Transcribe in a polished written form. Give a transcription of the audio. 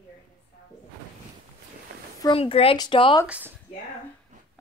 From Greg's dogs? Yeah.